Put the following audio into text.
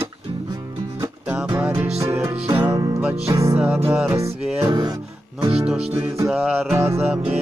Товарищ сержант, 2 часа до рассвета. Ну что ж ты, зараза, мне